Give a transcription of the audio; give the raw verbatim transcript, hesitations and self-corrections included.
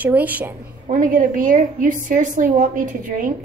Situation. Want to get a beer? You seriously want me to drink?